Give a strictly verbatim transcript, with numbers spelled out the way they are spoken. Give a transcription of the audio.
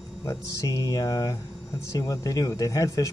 Let's see, uh, let's see what they do. They've had fish.